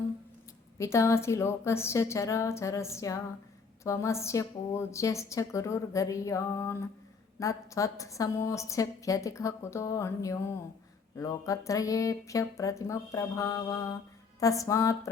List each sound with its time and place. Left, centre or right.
0.8 s a woman's voice: centre